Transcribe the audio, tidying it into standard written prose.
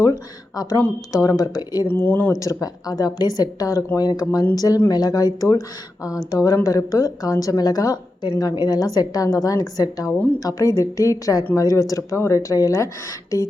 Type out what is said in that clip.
அப்புறம் துவரம்பருப்பு, இது மூணும் வச்சுருப்பேன். அது அப்படியே செட்டாக இருக்கும் எனக்கு. மஞ்சள், மிளகாய்த்தூள், துவரம்பருப்பு, காஞ்ச மிளகாய், பெருங்காயம் இதெல்லாம் செட்டாக இருந்தால் தான் எனக்கு செட் ஆகும். அப்புறம் இது டீ ட்ராக் மாதிரி வச்சுருப்பேன் ஒரு ட்ரேயில் டீ.